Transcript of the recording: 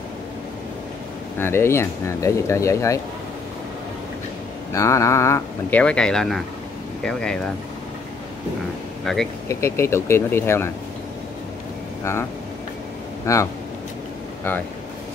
Để ý nha, để gì cho dễ thấy. Đó, đó, đó. Mình kéo cái cây lên nè, mình kéo cái cây lên, là cái tụ kim nó đi theo nè. Đó, thấy không? Rồi.